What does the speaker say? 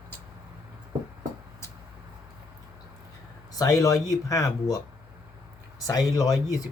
ไซส์125บวก ไซส์